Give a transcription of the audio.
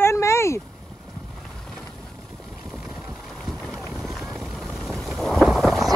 Än mig!